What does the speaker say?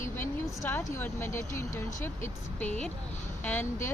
When you start your mandatory internship, it's paid, and there